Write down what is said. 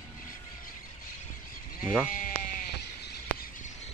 Mira.